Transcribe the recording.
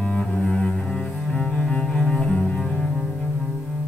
(no speech)